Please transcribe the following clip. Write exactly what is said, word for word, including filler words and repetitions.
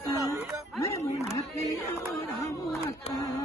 మనము నాట్లెయ్యబోదాము అక్క.